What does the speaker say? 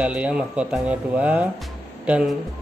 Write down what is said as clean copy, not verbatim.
Kali ya, mahkotanya dua, dan